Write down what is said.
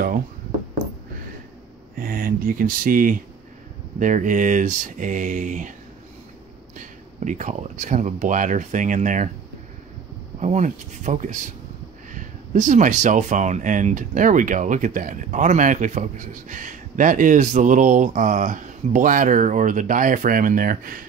And you can see there is a, what do you call it? It's kind of a bladder thing in there. I want it to focus. This is my cell phone, and there we go. Look at that. It automatically focuses. That is the little bladder or the diaphragm in there.